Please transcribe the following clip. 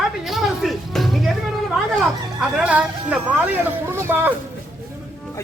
நாட்டு இளவரசி, நீங்க எது வேணாலும் வாங்கலாம். அதனால இந்த மாலை எனக்கு கொடுங்கம்மா.